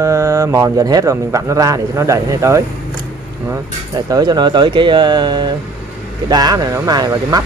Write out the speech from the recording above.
mòn gần hết rồi, mình vặn nó ra để cho nó đẩy này tới. Đó, đẩy tới cho nó tới cái đá này nó mài vào cái mắt.